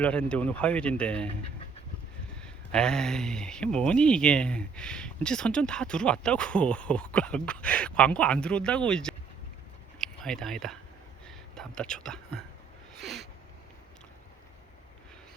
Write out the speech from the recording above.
날 했는데 오늘 화요일인데. 에이, 이게 뭐니 이게. 이제 선전 다 들어왔다고. 광고 안 들어온다고 이제. 아니다 아니다. 다음 달 초다.